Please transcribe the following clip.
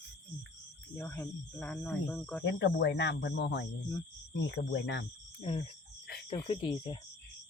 เดี๋ยวให้หลานน้อยเบิ่งก่อน เห็นกระบวยน้ำเพิ่นบ่ห้อย นี่กระบวยน้ำ เออ เจ้าคือดีแท้